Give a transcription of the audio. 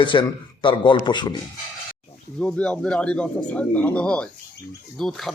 হয়েছেন তার গল্প শুনি। যদি আপনার আড়ি বাচ্চা সাইজ ভালো হয়, দুধ।